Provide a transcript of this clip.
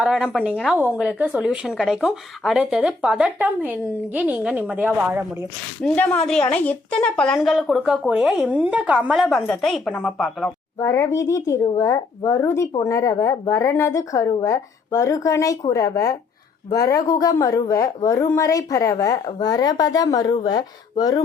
பாராயணம் பண்ணிங்கன்னா உங்களுக்கு சொல்யூஷன் கிடைக்கும். அடுத்தது பதட்டம் எங்கி நீங்கள் நிம்மதியாக வாழ முடியும். இந்த மாதிரியான இத்தனை பலன்கள் கொடுக்கக்கூடிய இந்த கமல பந்தத்தை இப்போ நம்ம பார்க்கலாம். வரவிதி திருவ வருதி புணரவ வரனது கருவ வருகனை குரவ வரகுக மருவ வருமறை பரவ வரபத மருவ.